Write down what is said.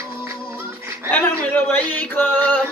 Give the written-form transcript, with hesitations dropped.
Ena mwilo bayiko.